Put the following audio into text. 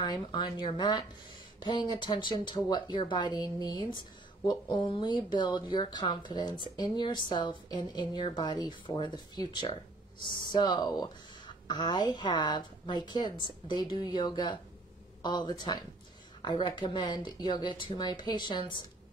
Time on your mat, paying attention to what your body needs will only build your confidence in yourself and in your body for the future. So I have my kids, they do yoga all the time. I recommend yoga to my patients.